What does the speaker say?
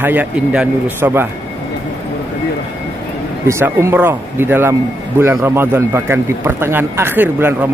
Cahaya Indah Nurus Sobah bisa umroh di dalam bulan Ramadan, bahkan di pertengahan akhir bulan Ramadan.